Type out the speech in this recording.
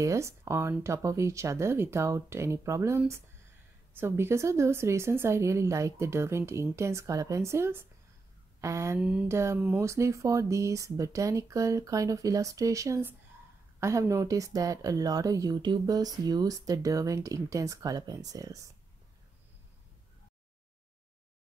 Layers on top of each other without any problems. So because of those reasons, I really like the Derwent Inktense color pencils, and mostly for these botanical kind of illustrations, I have noticed that a lot of YouTubers use the Derwent Inktense color pencils.